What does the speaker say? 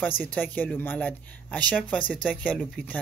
Fois, c'est toi qui es le malade. À chaque fois, c'est toi qui es à l'hôpital.